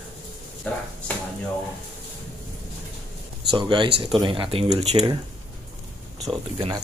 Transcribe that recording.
Tara, samahan niyo ako. So guys, ito na yung ating wheelchair. So tignan natin.